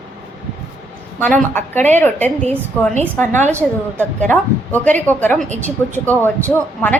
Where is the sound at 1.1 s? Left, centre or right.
Centre.